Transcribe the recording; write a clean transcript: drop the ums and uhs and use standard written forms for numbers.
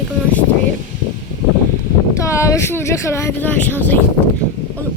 Yakınlaştırayım. Tamam, şu uca kadar güzel şansa gitti. Oğlum.